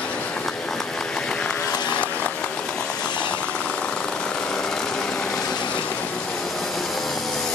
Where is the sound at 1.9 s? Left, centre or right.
Left.